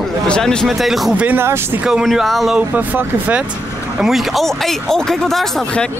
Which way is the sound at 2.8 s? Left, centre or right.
Right.